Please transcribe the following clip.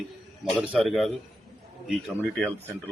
మొదటిసారి కాదు, ఈ community health centre.